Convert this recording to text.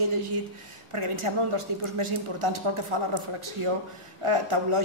Llegit, perquè a mi em sembla un dels tipus més importants pel que fa a la reflexió teològica.